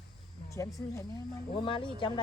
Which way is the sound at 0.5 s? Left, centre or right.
Centre.